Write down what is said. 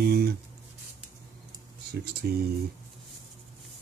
16.